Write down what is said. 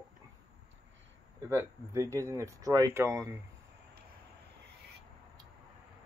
Is that they're getting a strike on.